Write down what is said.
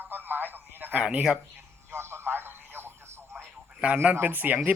ต้นไม้ตรงนี้นะครับ นี่ครับ ยอดต้นไม้ตรงนี้เดี๋ยวผมจะซูมมาให้ดูเป็น นั่นเป็นเสียงที่